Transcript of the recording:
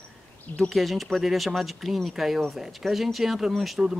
do que a gente poderia chamar de clínica ayurvédica. A gente entra num estudo